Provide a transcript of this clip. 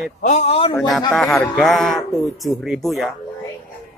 Ternyata harga 7.000 ya.